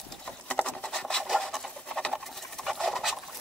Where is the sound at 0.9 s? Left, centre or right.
Centre.